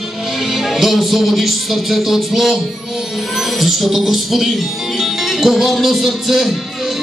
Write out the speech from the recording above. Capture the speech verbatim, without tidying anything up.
Да освободиш сърцето от зло, защото, Господи, коварно сърце.